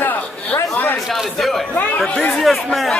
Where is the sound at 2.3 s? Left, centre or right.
Centre.